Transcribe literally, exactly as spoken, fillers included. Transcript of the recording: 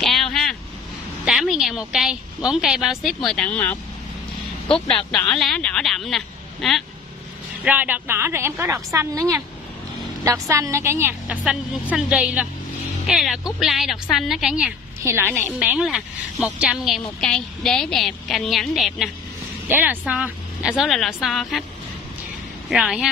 Cao ha. tám mươi ngàn một cây, bốn cây bao ship mười tặng một. Cúc đọt đỏ lá đỏ đậm nè. Đó. Rồi đọt đỏ rồi em có đọt xanh nữa nha. Đọt xanh đó cả nhà, đọt xanh xanh rì luôn. Cái này là cúc lai đọt xanh đó cả nhà. Thì loại này em bán là một trăm ngàn một cây, đế đẹp, cành nhánh đẹp nè. Đế là so, đa số là lò xo khách. Rồi ha.